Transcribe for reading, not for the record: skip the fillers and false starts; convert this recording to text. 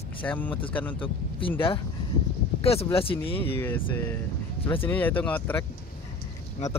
Saya memutuskan untuk pindah ke sebelah sini, yes. Sebelah sini yaitu ngotrek.